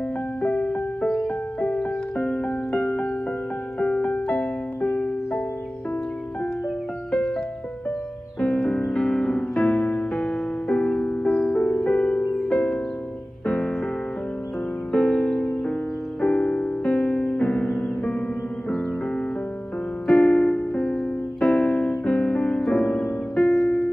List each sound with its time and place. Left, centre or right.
0.4 s music: left
1.0 s music: centre
1.6 s music: centre
7.1 s music: centre
8.4 s music: centre
12.2 s music: centre
14.9 s music: centre
20.2 s music: centre
23.6 s keyboard: centre